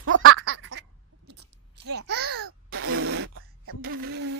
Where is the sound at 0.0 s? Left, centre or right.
Right.